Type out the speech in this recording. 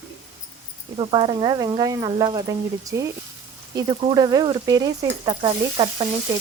இப்போ பாருங்கள், வெங்காயம் நல்லா வதங்கிடுச்சு. இது கூடவே ஒரு பெரிய சைஸ் தக்காளி கட் பண்ணி.